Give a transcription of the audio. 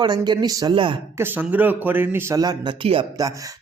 અંગેની સલાહ કે સંગ્રહખોરીની સલાહ નથી આપતા.